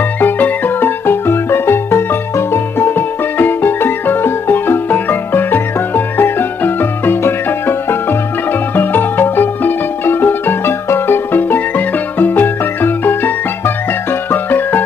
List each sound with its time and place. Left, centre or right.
0.2 s music: left